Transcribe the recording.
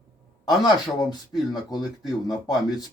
А наша вам спільна колективна пам'ять?